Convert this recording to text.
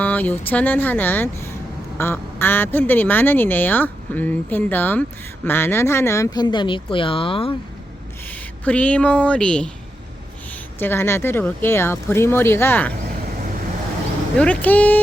6,000원 하는 팬덤이 10,000원이네요. 팬덤 10,000원 하는 팬덤이 있고요. 프리모리 제가 하나 들어볼게요. 프리모리가 요렇게.